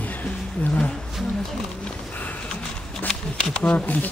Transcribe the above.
Era.